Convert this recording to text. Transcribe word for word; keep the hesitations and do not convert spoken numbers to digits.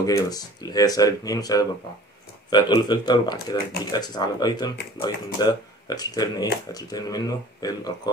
بس، اللي هي سالب اتنين وسالب أربعة. فهتقول له فلتر، وبعد كده هتديك access على ال item. ال item ده هت return إيه؟ هت return منه الأرقام.